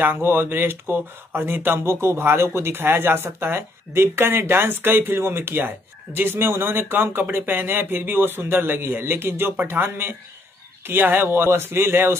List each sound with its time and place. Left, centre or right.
0.0 s speech: right